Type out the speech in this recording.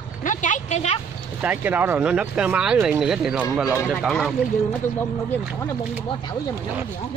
Nó cháy cái gốc. Cháy cái đó rồi nó nứt cái máy lên nữa thì làm cho cỡ nào. Cái giường nó tôi bông nó viên cỏ nó bông tôi bỏ chổi cho mà nó nhỏ.